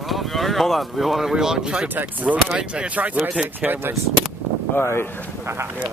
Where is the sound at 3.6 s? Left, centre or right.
Right.